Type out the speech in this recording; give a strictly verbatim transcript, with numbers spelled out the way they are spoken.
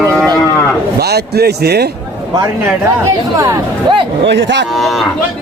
Bike লইছে। পারি না এটা। ওই যে থাক।